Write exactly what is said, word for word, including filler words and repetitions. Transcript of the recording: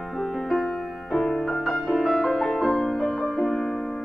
(no speech)